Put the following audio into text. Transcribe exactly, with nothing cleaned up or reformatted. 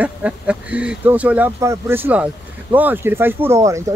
Então, se olhar pra, por esse lado. Lógico que ele faz por hora. Então